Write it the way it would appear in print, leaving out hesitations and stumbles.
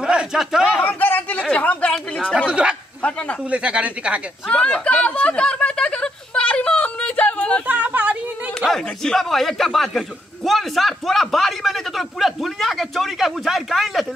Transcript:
जतो हम गारंटी ले छी, हम गारंटी ले छी। तू हट ना, तू ले से गारंटी कहा के? शिवा बुआ कहबो करबै त बारी में हम नहीं जाय वाला। ता बारी नहीं। शिवा बुआ एकटा बात कहै छौ, कोन सार तोरा बाड़ी में नहीं जतो, पूरा दुनिया के चोरी के उजाड़ के आनि लेतै।